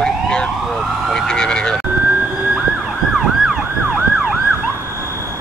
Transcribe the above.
Pretty scared for. Give me a minute here.